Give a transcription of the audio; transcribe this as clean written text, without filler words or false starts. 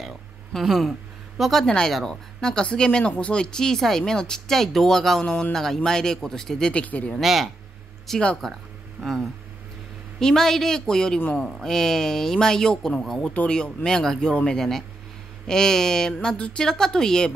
よ。分かってないだろう。なんかすげえ目の細い小さい目のちっちゃいドア顔の女が今井玲子として出てきてるよね。違うから。うん。今井玲子よりも、今井陽子の方が劣るよ。目がギョロ目でね。まあ、どちらかといえば、